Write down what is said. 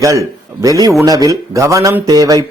வெளி உணவில் கவனம் தேவை.